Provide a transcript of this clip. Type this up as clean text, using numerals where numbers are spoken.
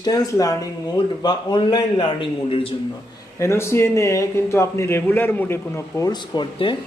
Distance learning mode বা online learning মোডের জন্য। এনওসিএনে কিন্তু আপনি রেগুলার মোডে কোনো কোর্স করতে